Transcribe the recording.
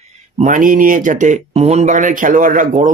মানিয়ে নিয়ে যাতে মোহনবাগানের খেলোয়াড়রা গরম।